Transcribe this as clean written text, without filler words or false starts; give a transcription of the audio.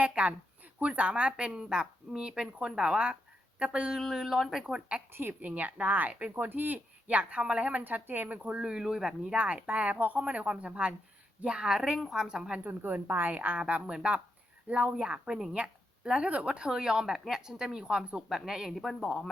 กกัน คุณสามารถเป็นแบบมีเป็นคนแบบว่ากระตือรือร้นเป็นคน active อย่างเงี้ยได้ เป็นคนที่อยากทำอะไรให้มันชัดเจน เป็นคนลุยๆแบบนี้ได้ แต่พอเข้ามาในความสัมพันธ์ อย่าเร่งความสัมพันธ์จนเกินไปแบบเหมือนแบบเราอยากเป็นอย่างเงี้ย แล้วถ้าเกิดว่าเธอยอมแบบเนี้ย ฉันจะมีความสุขแบบเนี้ยอย่างที่เปิ้ลบอก